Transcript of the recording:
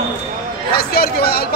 Nice Giorgio.